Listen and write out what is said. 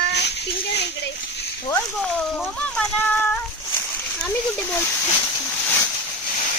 पिंजर इकडे. होय गो. मोमो म्हणा. आम्ही कुठे बोल.